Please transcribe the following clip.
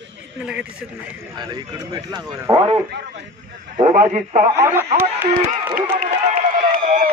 मला काय दिसत नाही. और उमाजीचा.